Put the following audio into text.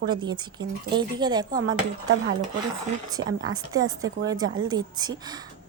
করে দিয়েছি কিন্তু। এইদিকে দেখো আমার দুধটা ভালো করে ফুটছে, আমি আস্তে আস্তে করে জাল দিচ্ছি।